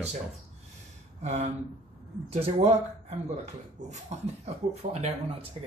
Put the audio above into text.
Itself. Does it work? I haven't got a clue. We'll find out. We'll find out when I take it.